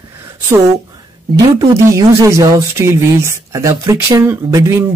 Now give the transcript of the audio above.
So, due to the usage of steel wheels, the friction between